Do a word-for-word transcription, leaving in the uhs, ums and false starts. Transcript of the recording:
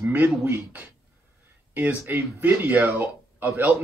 Midweek is a video of Elton.